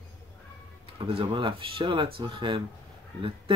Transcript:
אבל זה אומר לאפשר לעצמכם לנתק.